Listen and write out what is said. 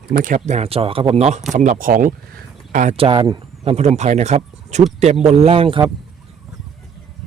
มาแคปหน้าจอครับผมเนาะสำหรับของ อาจารย์นันพนมไพรนะครับ ชุดเต็มบนล่างครับ